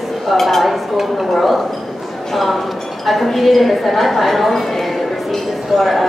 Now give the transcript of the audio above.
Ballet schools in the world. I competed in the semifinals and received a score of